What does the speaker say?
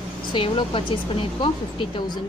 So எவ்வளோ purchase பண்ணியிருக்கோம்? 50,000.